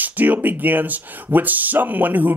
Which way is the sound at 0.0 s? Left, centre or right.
Right.